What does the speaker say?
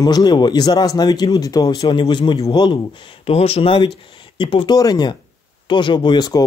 Можливо, і зараз навіть і люди того всього не візьмуть в голову, того що навіть і повторення теж обов'язково.